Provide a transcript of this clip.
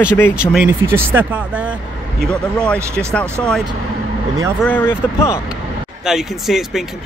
Pleasure Beach, I mean, if you just step out there, you've got the rides just outside in the other area of the park. Now you can see it's been